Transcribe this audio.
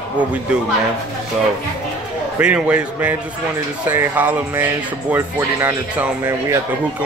What we do, man. So, but anyways, man, just wanted to say holla, man. It's your boy 49er Tone, man. We at the Hookah.